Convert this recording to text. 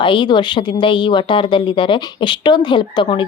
5 ವರ್ಷದಿಂದ ಈ ವಠಾರದಲ್ಲಿದ್ದಾರೆ. ಎಷ್ಟೊಂದು ಹೆಲ್ಪ್ ತಗೊಂಡಿದ್ದಾರೆ.